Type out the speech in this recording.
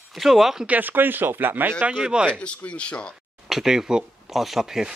It's alright, I can get a screenshot of that, mate, don't you worry. Get your screenshot. To do what I was up here.